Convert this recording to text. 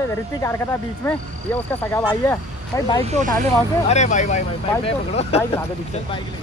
ऋतिक आ रखा था बीच में, ये उसका सगा भाई है। भाई बाइक तो उठा ले वहाँ से। अरे भाई भाई भाई, भाई पकड़ो। बाइक ला दे पीछे।